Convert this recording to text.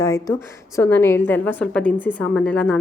ಆಯಿತು. ಸೊ ನಾನು ಹೇಳ್ದೆ ಅಲ್ವಾ, ಸ್ವಲ್ಪ ದಿನಸಿ ಸಾಮಾನೆಲ್ಲ ನಾಳೆ.